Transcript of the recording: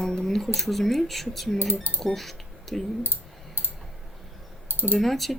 Вони хоч розуміють, що це може коштувати їм. 11.